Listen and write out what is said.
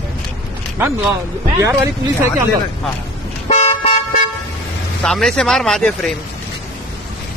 Ma'am, Bihar वाली police है क्या अंदर? सामने से मार महादेव फ्रेम।